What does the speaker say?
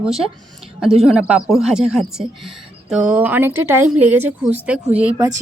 বসে দুজনে পাঁপড় ভাজা খাচ্ছে। তো অনেকটা টাইম লেগেছে খুঁজতে, খুঁজেই পাচ্ছি।